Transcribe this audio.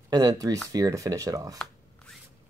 And then 3 Sphere to finish it off.